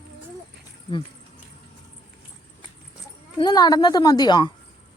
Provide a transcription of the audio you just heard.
ഇന്ന് നടന്നത് മതിയോ?